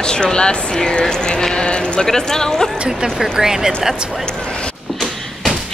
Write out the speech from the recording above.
Astro last year, and look at us now. Took them for granted, that's what.